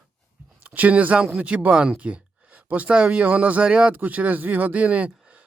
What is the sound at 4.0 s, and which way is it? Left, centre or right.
Speech, right.